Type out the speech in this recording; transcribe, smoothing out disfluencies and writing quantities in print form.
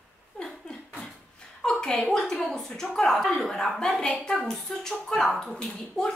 Ok, ultimo gusto cioccolato. Allora, barretta gusto cioccolato, quindi.